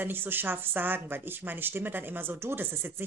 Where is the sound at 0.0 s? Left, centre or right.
Right.